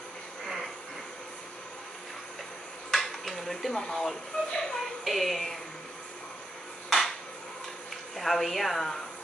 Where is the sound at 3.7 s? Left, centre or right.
Centre.